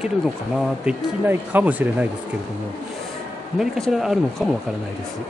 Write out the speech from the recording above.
きるのかな、できないかもしれないですけれども、何かしらあるのかもわからないです。